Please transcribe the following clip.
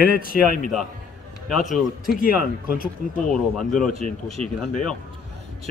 베네치아입니다. 아주 특이한 건축 공법으로 만들어진 도시이긴 한데요.